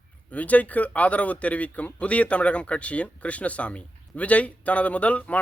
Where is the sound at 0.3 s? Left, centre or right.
Left.